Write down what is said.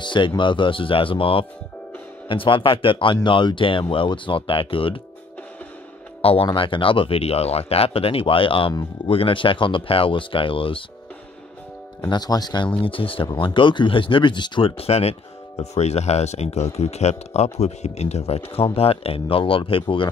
Sigma versus Asimov. And despite the fact that I know damn well it's not that good, I want to make another video like that. But anyway, we're going to check on the power scalers. And that's why scaling exists, everyone. Goku has never destroyed a planet, but Frieza has, and Goku kept up with him in direct combat, and not a lot of people are going to